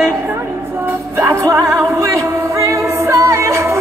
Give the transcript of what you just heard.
That's why we're insane.